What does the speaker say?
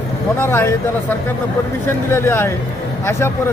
होणार आहे, त्याला सरकारनं परमिशन दिलेली आहे. अशा.